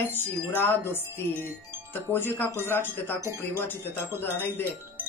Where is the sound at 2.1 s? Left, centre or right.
Left.